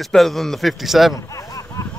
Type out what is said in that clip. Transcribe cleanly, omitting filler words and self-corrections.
It's better than the 57.